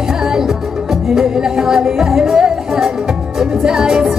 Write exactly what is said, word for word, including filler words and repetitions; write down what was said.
الحال أهل الحال يا أهل الحال.